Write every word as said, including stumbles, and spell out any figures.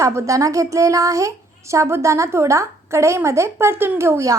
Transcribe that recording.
साबुदाणा घेतलेला आहे. साबुदाणा थोडा कढईमध्ये परतून घेऊया.